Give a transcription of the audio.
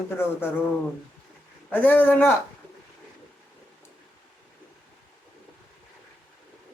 అవుతారు. అదేవిధంగా.